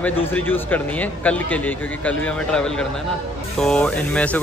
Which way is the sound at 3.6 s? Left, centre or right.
Centre.